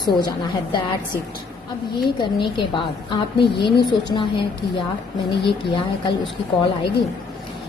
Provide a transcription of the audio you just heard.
सो जाना है, that's it. अब ये करने के बाद आपने ये नहीं सोचना है कि यार मैंने ये किया है, कल उसकी कॉल आएगी।